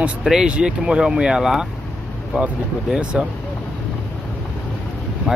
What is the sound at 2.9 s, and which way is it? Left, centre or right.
Speech, centre.